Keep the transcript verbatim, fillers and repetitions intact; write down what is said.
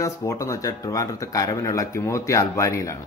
Spot എന്ന് വെച്ചാൽ ട്രിവാൻഡ്രത്ത് കരമനയുള്ള കിമോത്തി അൽബാനിയിലാണ്.